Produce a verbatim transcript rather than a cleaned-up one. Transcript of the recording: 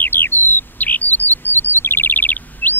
(no speech)